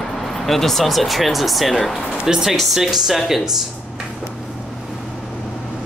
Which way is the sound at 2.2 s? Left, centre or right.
Centre.